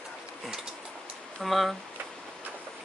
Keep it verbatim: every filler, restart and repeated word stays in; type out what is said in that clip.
Tamam.